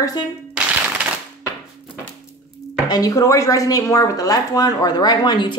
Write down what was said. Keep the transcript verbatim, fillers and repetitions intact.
Person. And you could always resonate more with the left one or the right one. You